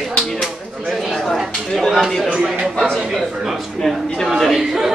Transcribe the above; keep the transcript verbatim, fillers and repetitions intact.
Dito. Dito lang dito. Dito mo dali.